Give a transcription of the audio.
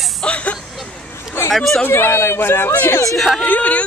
I'm so glad I went out here tonight.